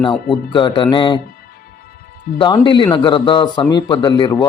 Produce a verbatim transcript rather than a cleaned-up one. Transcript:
ಉದ್ಘಾಟನೆ. ದಾಂಡೇಲಿ ನಗರದ ಸಮೀಪದಲ್ಲಿರುವ.